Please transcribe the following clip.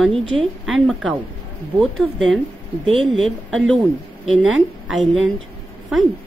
Johnny J and Macau, both of them, they live alone in an island. Fine.